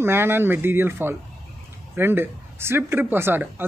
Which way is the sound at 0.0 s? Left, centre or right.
Right.